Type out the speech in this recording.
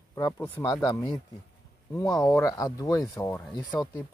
Por aproximadamente 1 hora a 2 horas. Esse é o tempo.